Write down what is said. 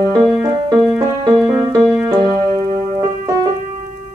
(no speech)